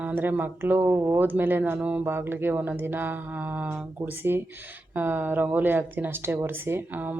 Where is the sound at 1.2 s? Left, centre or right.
Right.